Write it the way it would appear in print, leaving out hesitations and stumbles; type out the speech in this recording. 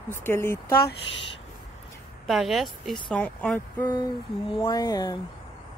Où ce que les taches paraissent et sont un peu moins.